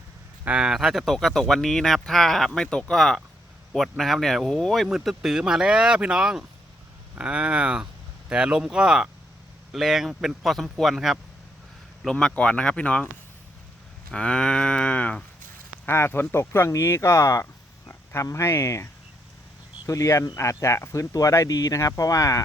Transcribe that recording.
ถ้าจะตกก็ตกวันนี้นะครับ ถ้าไม่ตกก็ อดนะครับ เนี่ยโอ้ยมืดตื้อๆมาแล้วพี่น้อง แต่ลมก็ แรงเป็นพอสมควรครับ ลมมาก่อนนะครับ พี่น้อง ถ้าฝนตกช่วงนี้ก็ ทำให้ ทุเรียนอาจจะฟื้นตัวได้ดีนะครับ เพราะว่า